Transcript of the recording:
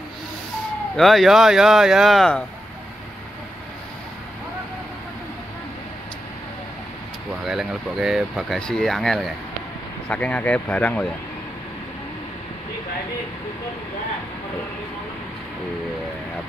Ya. Wah, kayak nglebokke bagasi angel kae. Saking akeh barang kok ya. Wah.